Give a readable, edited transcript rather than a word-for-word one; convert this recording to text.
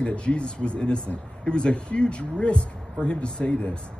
That Jesus was innocent. It was a huge risk for him to say this.